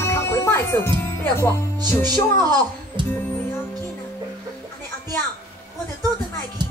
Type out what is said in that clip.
工课莫做，你也看受伤啊吼。不要紧啊，按呢阿爹，我就倒转来去。